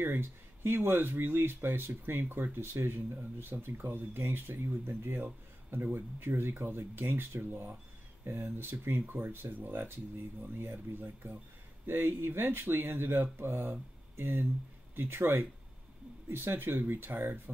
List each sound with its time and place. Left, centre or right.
0.0 s speech: right
5.2 s speech: right